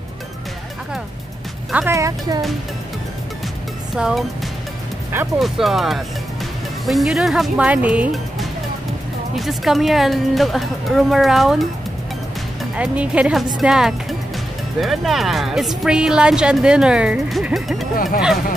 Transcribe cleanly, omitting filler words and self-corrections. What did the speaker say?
Okay. Okay, action. So, Applesauce. When you don't have money, you just come here and look, roam around, and you can have snack. Very nice. It's free lunch and dinner.